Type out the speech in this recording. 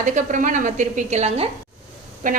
அதுக்கப்புறமா நம்ம திருப்பிக்கலாங்க. இப்போ